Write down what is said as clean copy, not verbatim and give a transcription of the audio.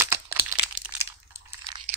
(no speech)